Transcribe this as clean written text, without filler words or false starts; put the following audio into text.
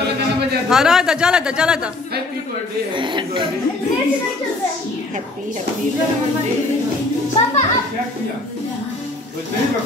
हाँ, रह दा, जला दा, जला दा। Happy birthday, happy birthday. Happy happy birthday. पापा। क्या किया?